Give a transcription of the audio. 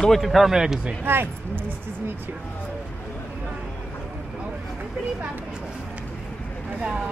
The Wicked Car Magazine. Hi, nice to meet you.